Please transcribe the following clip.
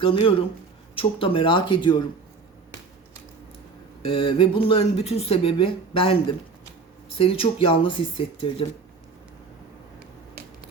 Kıskanıyorum. Çok da merak ediyorum. Ve bunların bütün sebebi bendim. Seni çok yalnız hissettirdim.